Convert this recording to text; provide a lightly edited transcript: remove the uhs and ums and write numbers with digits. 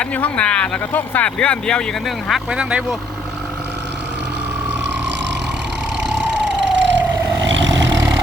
อยู่ข้างหน้าแล้วก็ท่งศาสตร์เรืออันเดียวอีกอันหนึงหักไปทางไหนบุ